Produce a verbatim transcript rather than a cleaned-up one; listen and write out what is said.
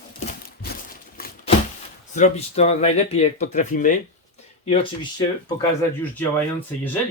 Zrobić to najlepiej, jak potrafimy, i oczywiście pokazać już działające, jeżeli